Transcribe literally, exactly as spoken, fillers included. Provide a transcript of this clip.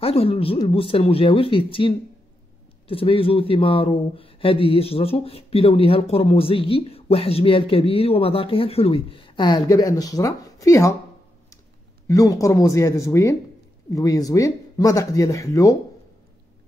عنده واحد البستان مجاور فيه التين تتميز ثمار هذه الشجرة بلونها القرمزي وحجمها الكبير ومذاقها الحلو. آه لقى بأن الشجرة فيها لون قرمزي، هذا زوين، لوين زوين، المذاق ديالها حلو.